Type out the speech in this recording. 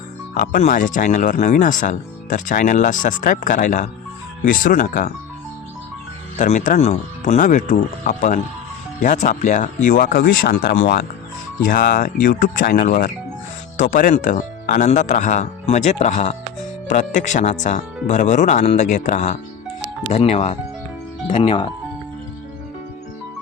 आपण माझ्या चॅनलवर नवीन असाल तर चॅनलला सबस्क्राईब करायला विसरू नका. तर मित्रांनो, पुन्हा भेटू आपण ह्याच आपल्या युवा कवी शांताराम वाघ ह्या यूट्यूब चॅनलवर. तोपर्यंत आनंदात राहा, मजेत राहा, प्रत्येक क्षणाचा भरभरून आनंद घेत राहा. धन्यवाद, धन्यवाद.